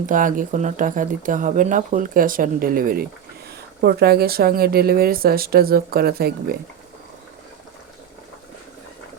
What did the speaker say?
আগে কোনো টাকা দিতে হবে না, full cash on delivery. প্রোডাক্টের সঙ্গে ডেলিভারি চার্জটা যোগ করা থাকবে।